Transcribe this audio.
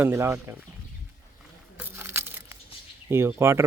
ఉంది లావట్టండి. ఇగో క్వార్టర్.